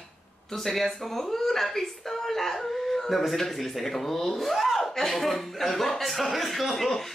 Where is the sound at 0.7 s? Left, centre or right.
Centre.